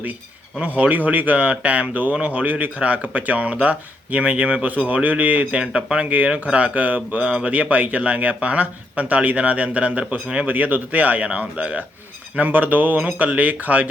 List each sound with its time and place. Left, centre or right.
0.8 s speech: right
12.4 s speech: right